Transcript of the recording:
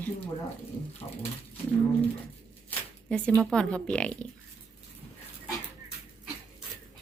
กินบ่ได้เขา เดี๋ยวสิมาป้อนข้าวเปียกอีก